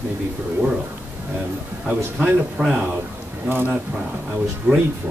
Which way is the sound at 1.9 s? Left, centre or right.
Right.